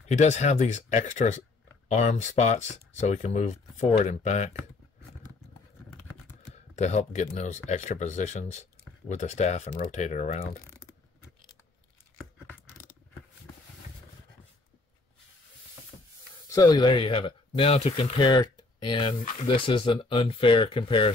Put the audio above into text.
He does have these extra arm spots so he can move forward and back to help get in those extra positions with the staff and rotate it around. So there you have it. Now to compare, and this is an unfair comparison.